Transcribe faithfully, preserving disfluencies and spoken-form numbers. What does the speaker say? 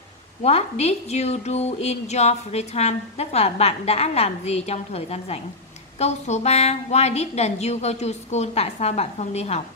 What did you do in your free time? Tức là bạn đã làm gì trong thời gian rảnh. Câu số ba, Why didn't you go to school? Tại sao bạn không đi học?